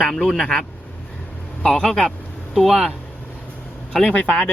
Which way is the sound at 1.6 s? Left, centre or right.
Centre.